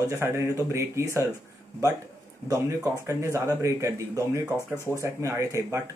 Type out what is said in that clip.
Roger Federer ने तो break की सर्व, बट डोमिनिक कॉफ्टर ने ज़्यादा ब्रेक कर दी। डोमिनिक कॉफ्टर 4 सेट में आगे थे, बट